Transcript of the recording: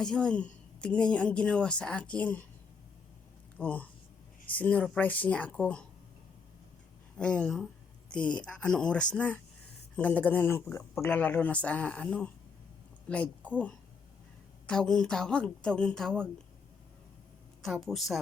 Ayun, tignan niyo ang ginawa sa akin. Oh, sinurprise niya ako. Ayun, oh. Di, anong oras na? Ang ganda-ganda ng paglalaro na sa ano, live ko. Tawag ng tawag, tawag ng tawag. Tapos.